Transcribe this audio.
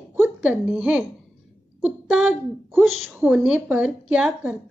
खुद करने हैं। कुत्ता खुश होने पर क्या करता?